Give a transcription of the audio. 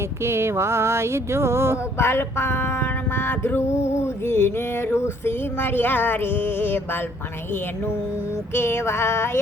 કહેવાય જો. બાલપણમાં ધ્રુવજીને ઋષિ મળ્યા રે, બાલપણ એનું કહેવાય.